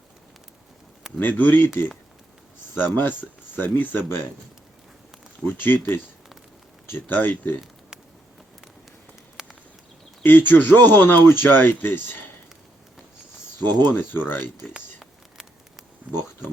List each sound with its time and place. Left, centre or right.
1.2 s speech: left
1.6 s speech: left
2.7 s speech: left
5.5 s speech: left
7.1 s speech: left
9.4 s a sound: centre
10.2 s speech: left
13.7 s speech: left
14.3 s speech: centre